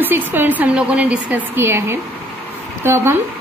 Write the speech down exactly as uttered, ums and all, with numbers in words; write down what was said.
Six points हम लोगों ने डिस्कस किया है, तो अब हम।